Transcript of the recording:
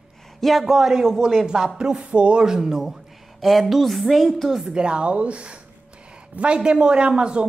E agora eu vou levar para o forno, 200 graus. Vai demorar mais ou